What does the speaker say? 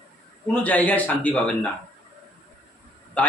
কোনো জায়গায় শান্তি পাবেন না। তাই।